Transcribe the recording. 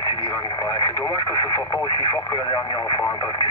Sullivan. Ouais, c'est dommage que ce soit pas aussi fort que la dernière fois, hein, parce que